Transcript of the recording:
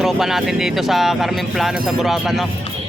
Tropa natin dito sa Carmen Plano sa Buraotan, no?